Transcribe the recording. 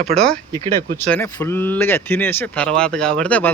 ఇప్పుడు ఇక్కడే కూర్చొని ఫుల్గా తినేసి తర్వాత కాబట్టి.